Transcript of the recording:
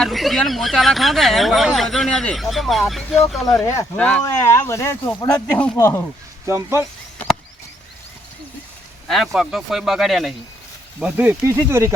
રૂપિયાને બહુ ચાલાક હો કે એમ બાબુ જોજો ને આજે. આ તો માટી જેવો કલર હે. ઓય, આ બધે ચોપડો જ તેવું કહું. ચંપલ. એને પગ તો કોઈ બગાડ્યા નહીં. બધું પીસી ચોરી.